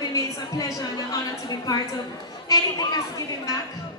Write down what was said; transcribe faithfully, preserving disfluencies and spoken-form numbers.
It's a pleasure and an honor to be part of anything that's giving back.